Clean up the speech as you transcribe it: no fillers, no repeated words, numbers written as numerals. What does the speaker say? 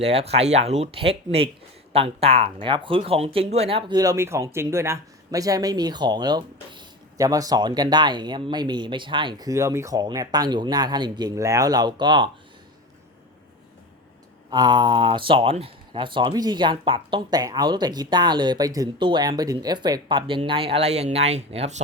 เลยครับใครอยากรู้เทคนิคต่างๆนะครับคือของจริงด้วยนะครับคือเรามีของจริงด้วยนะ ไม่ใช่ไม่มีของแล้วจะมาสอนกันได้อย่างเงี้ยไม่มีไม่ใช่ คือเรามีของเนี่ยตั้งอยู่ข้างหน้าท่านจริงๆ แล้วเราก็ สอนนะสอนวิธีการปรับตั้งแต่เอาตั้งแต่กีตาร์เลยไปถึงตู้แอมป์ไปถึงเอฟเฟกต์ปรับยังไงอะไรยังไงนะครับ